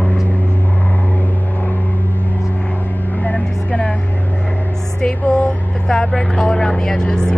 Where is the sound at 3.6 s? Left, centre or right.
Left.